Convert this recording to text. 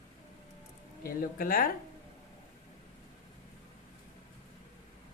Yellow color.